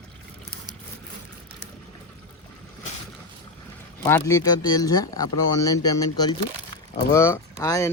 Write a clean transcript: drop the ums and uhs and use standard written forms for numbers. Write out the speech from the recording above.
5 litre તેલ છે. આપણે ઓનલાઈન પેમેન્ટ કર્યું હતું. હવે આ.